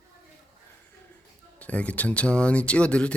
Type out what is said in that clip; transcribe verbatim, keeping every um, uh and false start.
자, 이렇게 천천히 찍어 드릴.